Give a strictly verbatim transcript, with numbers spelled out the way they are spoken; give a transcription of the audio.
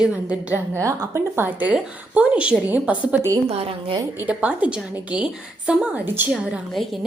வந்துடுறாங்க. அப்படின்னு பார்த்து புவனேஸ்வரியும் பசுபதியும் வராங்க. இதை பார்த்து ஜானகி செம அதிர்ச்சி ஆகுறாங்க. என்ன?